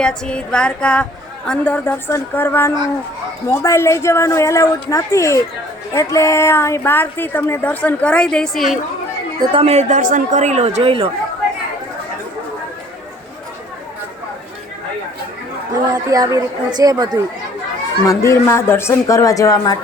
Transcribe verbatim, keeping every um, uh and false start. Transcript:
છીએ દ્વારકા. અંદર દર્શન કરવાનું, મોબાઈલ લઈ જવાનું એલાઉડ નથી, એટલે અહીં બહારથી તમને દર્શન કરાવી દઈશી, તો તમે દર્શન કરી લો, જોઈ લો. અહીંયાથી આવી રીતનું છે બધું. મંદિરમાં દર્શન કરવા જવા માટે.